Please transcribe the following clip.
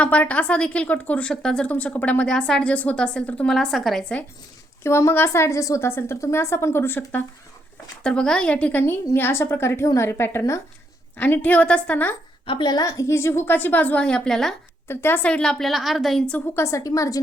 हा पार्ट असा देखील कट करू शकता. जर तुमच्या कपड्यामध्ये असा ॲडजस्ट होत असेल तर तुम्हाला असा करायचा आहे, किंवा मग असा ॲडजस्ट होत असेल तर तुम्ही असा पण करू शकता. तर बघा, या ठिकाणी मी अशा प्रकारे ठेवणार आहे पॅटर्न. आणि ठेवत असताना आपल्याला ही जी हुकाची बाजू आहे आपल्याला, तर त्या साईडला आपल्याला अर्धा इंच हुकासाठी मार्जिन.